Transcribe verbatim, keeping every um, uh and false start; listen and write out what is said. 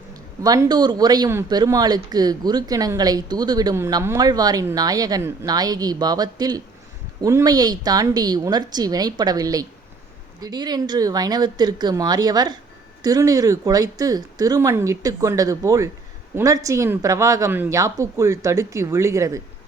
வண்டூர் உறையும் பெருமாளுக்குக் குருகிணங்களைத் தூதுவிடும் நம்மாழ்வாரின் நாயகன் நாயகி பாவத்தில் உண்மையைத் தாண்டி உணர்ச்சி வினைப்படவில்லை. திடீரென்று வைணவத்திற்கு மாறியவர் திருநீறு குழைத்துத் திருமண் இட்டுக் கொண்டது போல் உணர்ச்சியின் பிரவாகம் யாப்புக்குள் தடுக்கி விழுகிறது.